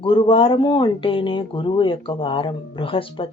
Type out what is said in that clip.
గురువారము అంటేనే గురువు యొక్క వారం, బృహస్పతి.